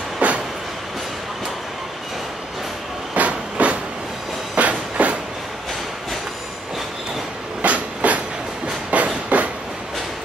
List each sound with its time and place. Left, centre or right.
0.2 s train: right
3.2 s train: right
7.6 s train: right
8.9 s a sound: right
9.3 s train: right